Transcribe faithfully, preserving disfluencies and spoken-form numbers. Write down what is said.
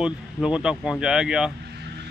लोगों तक पहुंचाया गया।